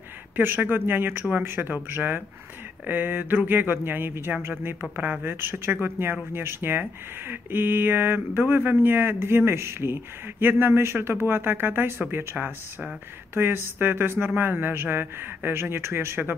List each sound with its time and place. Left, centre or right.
0.4 s speech: right
4.9 s speech: right
10.4 s speech: right